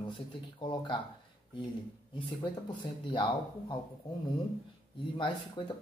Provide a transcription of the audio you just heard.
Você tem que colocar ele em 50% de álcool, álcool comum, e mais 50%